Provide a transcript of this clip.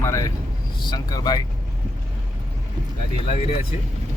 અમારે શંકરભાઈ ગાડી હલાવી રહ્યા છે.